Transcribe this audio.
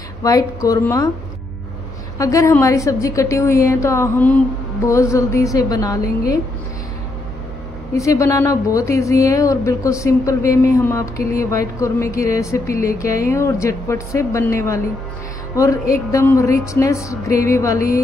White korma. अगर हमारी सब्जी कटी हुई है तो हम बहुत जल्दी इसे बना लेंगे। इसे बनाना बहुत इजी है और बिल्कुल सिंपल वे में हम आपके लिए वाइट कोरमे की रेसिपी लेके आए हैं और झटपट से बनने वाली और एकदम रिचनेस ग्रेवी वाली।